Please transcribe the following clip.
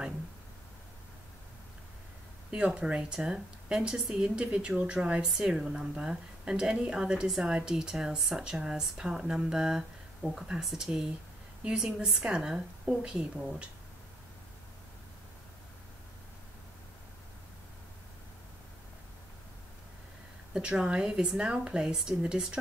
The operator enters the individual drive serial number and any other desired details such as part number or capacity using the scanner or keyboard. The drive is now placed in the destruction